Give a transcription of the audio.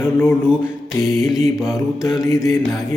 ಕಡಲೊಳು ತೇಲಿ ಬರುತ್ತಲಿದೆ ನಗೆ.